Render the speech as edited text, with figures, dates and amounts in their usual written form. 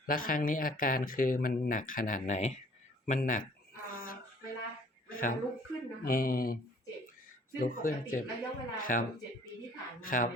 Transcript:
แล้วครั้งนี้อาการคือมันหนักขนาดไหน มันหนัก เวลา ครับ ลุกขึ้นนะคะ อืม เจ็บซึ่ง ลุกขึ้น ปกติ เจ็บ ระยะเวลา ครับ 6-7 ปีที่ผ่านมา ครับ